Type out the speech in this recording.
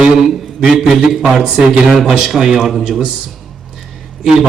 Büyük Birlik Partisi Genel Başkan Yardımcımız, İl